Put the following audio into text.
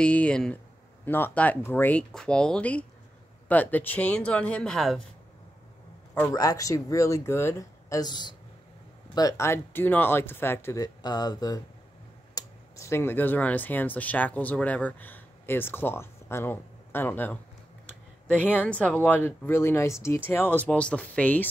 And not that great quality, but the chains on him are actually really good, but I do not like the fact that the thing that goes around his hands, the shackles or whatever, is cloth. I don't know. The hands have a lot of really nice detail, as well as the face.